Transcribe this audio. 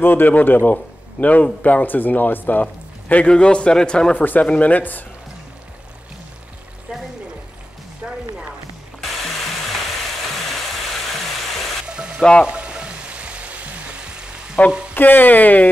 Dibble, dibble, dibble. No bounces and all that stuff. Hey Google, set a timer for 7 minutes. 7 minutes, starting now. Stop. Okay.